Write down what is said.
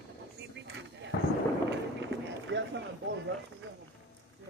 We redo that. Yeah, something blows up.